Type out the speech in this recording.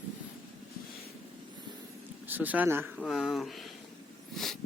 So sana.